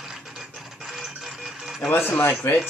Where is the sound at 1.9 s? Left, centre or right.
Left.